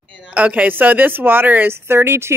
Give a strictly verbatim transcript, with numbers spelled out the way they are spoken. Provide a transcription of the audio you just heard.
Okay, so this water is thirty-two.